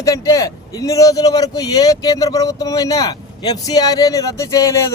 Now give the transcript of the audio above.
ఎందుకంటే ఇన్ని రోజుల వరకు ఏ కేంద్ర ప్రభుత్వం అయినా FCRAని రద్దు చేయలేదు.